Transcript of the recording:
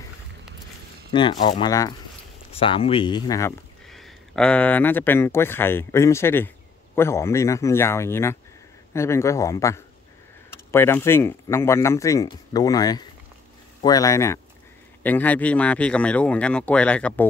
เนี่ยออกมาละ3 หวีนะครับ น่าจะเป็นกล้วยไข่เอ้ยไม่ใช่ดิกล้วยหอมดีนะมันยาวอย่างนี้นะ น่าจะเป็นกล้วยหอมปะ เปยดัมซิ่งน้องบอลดัมซิ่งดูหน่อย กล้วยอะไรเนี่ย เอ็งให้พี่มาพี่ก็ไม่รู้เหมือนกันว่ากล้วยอะไรกระปุก